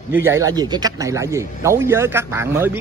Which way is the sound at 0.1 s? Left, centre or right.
Centre.